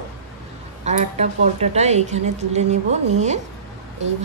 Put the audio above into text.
আর একটা পরোটাটা এইখানে তুলে নেব, নিয়ে এই।